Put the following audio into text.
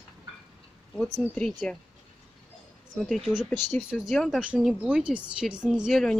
Вот смотрите. Смотрите, уже почти все сделано, так что не бойтесь, через неделю они